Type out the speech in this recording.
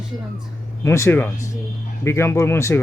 Munshiganj. Bikrampur Munshiganj.